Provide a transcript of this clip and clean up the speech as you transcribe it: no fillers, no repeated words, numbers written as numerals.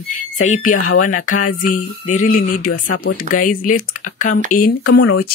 Sahii pia hawana kazi. They really need your support, guys. Let's come in. Kama una